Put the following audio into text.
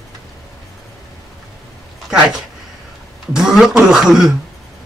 Kijk.